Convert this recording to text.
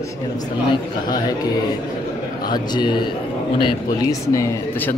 शेर अफजल ने कहा है कि आज उन्हें पुलिस ने तशद्दुद।